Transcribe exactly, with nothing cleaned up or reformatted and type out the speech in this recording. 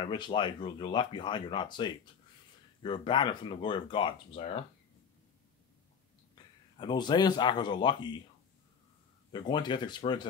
Rich life, you're, you're left behind, you're not saved. You're abandoned from the glory of God, there. And those Zionist actors are lucky. They're going to get to experience